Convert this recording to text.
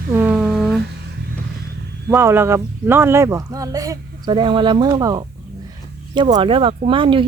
เว้าแล้วก็นอนเลยบ่ นอนเลย แสดงว่าละเมอเว้า อย่าบอกเด้อว่ากุมารอยู่